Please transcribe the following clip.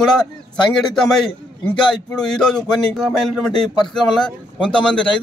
కూడా సంఘటితమై ఇంకా ఇప్పుడు ఈరోజు కొన్ని రకమైనటువంటి పరిస్థితుల వల్ల కొంతమంది రైతు.